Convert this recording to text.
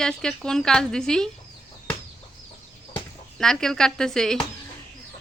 আজকে কোন কাজ দিছি? নারকেল কাটতেছে।